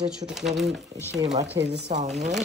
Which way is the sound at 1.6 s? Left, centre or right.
Right.